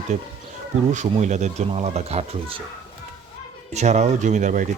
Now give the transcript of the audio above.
পুরুষ ও মহিলাদের জন্য আলাদা ঘাট রয়েছে। এছাড়াও জমিদার বাড়িটি।